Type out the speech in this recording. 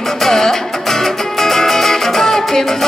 Pimper.